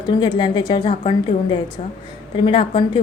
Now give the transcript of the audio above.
परतून घेतल्यानंतर त्याच्यावर झाकण ठेवून द्यायचं. तर मी झाकण ठेवून.